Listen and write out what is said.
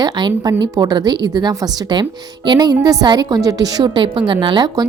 Iron பண்ணி போடுறது இதுதான் ஃபஸ்ட்டு டைம். ஏன்னா இந்த சாரீ கொஞ்சம் டிஷ்யூ டைப்புங்கிறனால கொஞ்சம்.